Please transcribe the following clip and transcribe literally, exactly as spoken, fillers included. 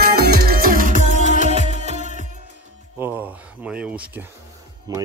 О, мои ушки. Мои.